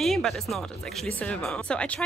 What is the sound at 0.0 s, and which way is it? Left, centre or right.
Speech, centre.